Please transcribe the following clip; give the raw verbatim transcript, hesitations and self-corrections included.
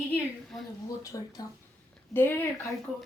일 일 만에 묵었죠. 일단 내일 갈 거.